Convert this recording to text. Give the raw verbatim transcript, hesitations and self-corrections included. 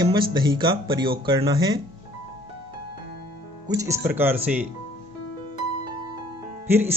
चम्मच दही का प्रयोग करना है, कुछ इस प्रकार से। फिर इस।